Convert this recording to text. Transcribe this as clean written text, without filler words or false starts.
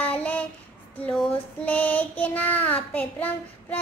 स्लोस्लेकिनापि।